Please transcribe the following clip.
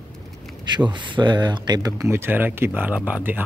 شوف قبب متراكبة على بعضها.